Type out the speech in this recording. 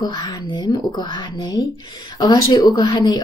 Ukochanym, ukochanej, o Waszej ukochanej.